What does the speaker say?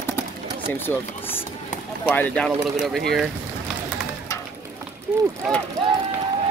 Seems to have quieted down a little bit over here. Woo, a lot of